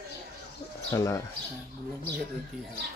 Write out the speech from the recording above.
ຫັ້ນລະ ບຸນຫຼົງເຮັດດົນຕີໃຫ້.